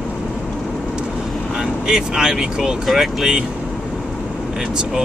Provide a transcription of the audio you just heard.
And if I recall correctly, it's